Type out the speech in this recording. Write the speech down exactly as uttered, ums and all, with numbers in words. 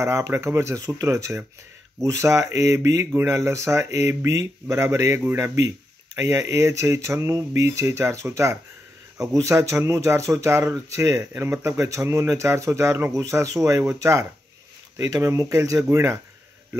આપણે ખબર છે, સૂત્ર છે ગુસા એ બી ગુણ્યા લસા એ બી બરાબર એ ગુણ્યા બી. અહીંયા એ છે એ છન્નું, બી છે એ ચારસો ચાર. ગુસા છન્નું ચારસો ચાર છે, એનો મતલબ કે છન્નું અને ચારસો ચારનો ગુસા શું આવ્યો? ચાર. તો એ તમે મૂકેલ છે ગુણ્યા.